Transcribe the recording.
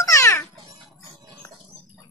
Ka.